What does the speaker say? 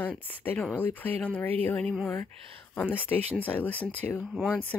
They don't really play it on the radio anymore on the stations I listen to. Once in